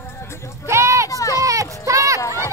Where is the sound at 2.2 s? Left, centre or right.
Left.